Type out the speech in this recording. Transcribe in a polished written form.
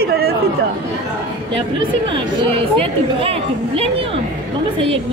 Colorcito. La próxima que sea tu cumpleaños, vamos a ir.